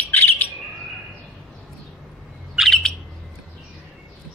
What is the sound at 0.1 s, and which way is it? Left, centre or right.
Bird, left.